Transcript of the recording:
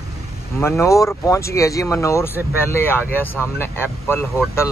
मनोर पहुंच गया जी। मनोर से पहले आ गया सामने एप्पल होटल।